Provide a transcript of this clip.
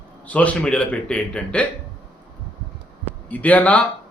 Social మీడియాలో పెట్టి ఏంటంటే, ఇదేనా?